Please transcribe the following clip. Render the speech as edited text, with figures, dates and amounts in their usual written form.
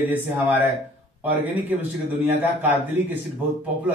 जैसे हमारा organic chemistry की दुनिया का कार्बोक्सिलिक एसिड बहुत पॉपुलर।